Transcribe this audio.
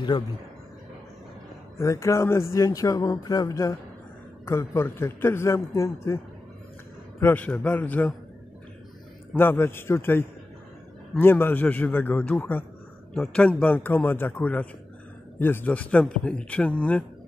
Robi reklamę zdjęciową, prawda? Kolporter też zamknięty. Proszę bardzo. Nawet tutaj niemalże żywego ducha. No ten bankomat akurat jest dostępny i czynny.